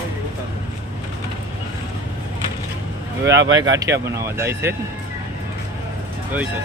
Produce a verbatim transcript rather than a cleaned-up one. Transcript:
હવે આ ભાઈ ગાંઠિયા બનાવવા જાય છે, જોઈ શકો.